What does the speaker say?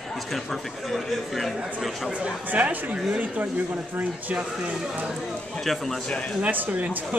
He's kind of perfect if you're in real trouble. So I actually really thought you were going to bring Jeff and Jeff and Lester. Lester into